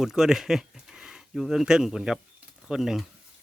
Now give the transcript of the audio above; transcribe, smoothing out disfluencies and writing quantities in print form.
พุ่นก็ได้ อยู่เทิงๆพุ่นครับ คนหนึ่ง